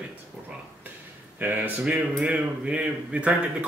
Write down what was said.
Fortfarande. Så vi tänker, det.